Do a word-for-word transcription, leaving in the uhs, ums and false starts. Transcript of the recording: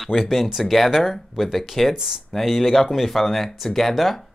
We've been together with the kids, né? E legal como ele fala, né? Together.